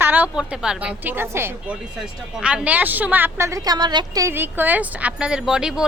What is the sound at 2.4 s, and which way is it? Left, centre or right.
Speech, centre.